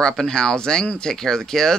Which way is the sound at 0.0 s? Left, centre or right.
Centre.